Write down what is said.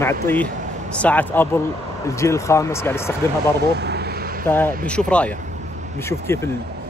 معطيه ساعة ابل الجيل الخامس قاعد يستخدمها برضو، فبنشوف رايه، بنشوف كيف.